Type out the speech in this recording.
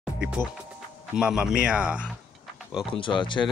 People, Mamma mia! Welcome to our channel.